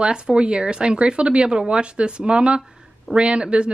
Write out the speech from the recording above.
Last 4 years. I'm grateful to be able to watch this mama ran business.